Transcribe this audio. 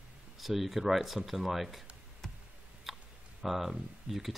So you could write something like, you could